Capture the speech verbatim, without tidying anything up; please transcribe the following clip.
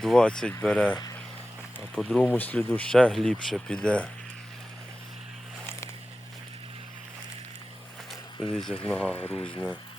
двадцять бере, а по другому сліду ще глибше піде. Дивіться, як нога грузне.